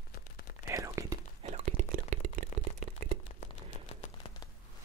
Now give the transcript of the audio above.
Hello Kitty, Hello Kitty, Hello Kitty, Hello Kitty, Hello Kitty.